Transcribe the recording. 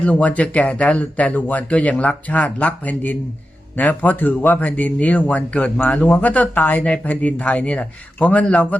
ลุงวันจะแก่แต่ลุงวันก็ยังรักชาติรักแผ่นดินนะเพราะถือว่าแผ่นดินนี้ลุงวันเกิดมาลุงวันก็ต้องตายในแผ่นดินไทยนี่แหละเพราะงั้นเราก็